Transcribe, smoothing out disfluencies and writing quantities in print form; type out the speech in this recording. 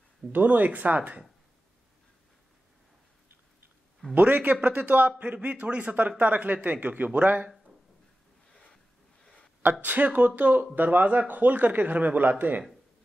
दोनों एक साथ हैं। बुरे के प्रति तो आप फिर भी थोड़ी सतर्कता रख लेते हैं क्योंकि वो बुरा है। अच्छे को तो दरवाजा खोल करके घर में बुलाते हैं।